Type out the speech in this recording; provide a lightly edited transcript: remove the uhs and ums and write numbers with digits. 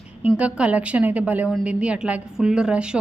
ఇంకా కలెక్షన్ అయితే భలే ఉండింది. అట్లాగే ఫుల్ రష్.